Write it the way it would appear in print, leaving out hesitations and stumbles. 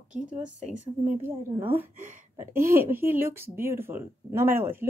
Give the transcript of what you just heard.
Talking to us, saying something maybe, I don't know. But he looks beautiful, no matter what. He